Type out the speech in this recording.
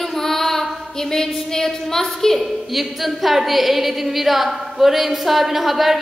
Ha, yemeğin üstüne yatılmaz ki. Yıktın perdeyi, eyledin viran. Varayım sahibine haber.